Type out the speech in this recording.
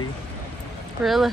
Really?